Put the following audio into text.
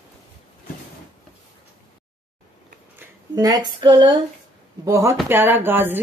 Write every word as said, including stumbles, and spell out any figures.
Next colour बहुत प्यारा गाजरी।